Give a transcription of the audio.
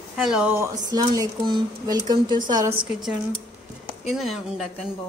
Hello, അസ്സലാമു അലൈക്കും. Welcome to Sara's kitchen. ഇന്ന് ഞാൻ ഉണ്ടാക്കാൻ